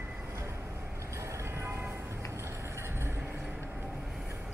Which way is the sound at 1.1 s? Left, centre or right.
Right.